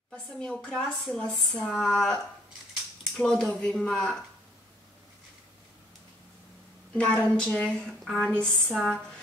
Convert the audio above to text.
Pa sam je ukrasila sa plodovima naranče, anisa.